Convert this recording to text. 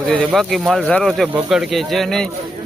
છે. બાકી માલ સારો છે, બગડ કે છે નહીં.